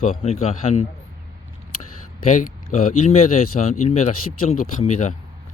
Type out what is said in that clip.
그러니까 한 1m에서 한 1m 10 정도 팝니다.